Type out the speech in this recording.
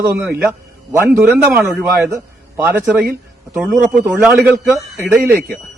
ഇല്ല. വൻ ദുരന്തമാണ് ഒഴിവായത്. പാലച്ചിറയിൽ തൊഴിലുറപ്പ് തൊഴിലാളികൾക്ക് ഇടയിലേക്ക്